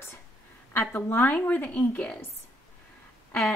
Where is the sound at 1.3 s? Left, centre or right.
Left.